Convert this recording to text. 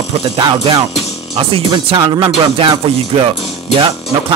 Put the dial down. I'll see you in town. Remember, I'm down for you, girl. Yeah, no.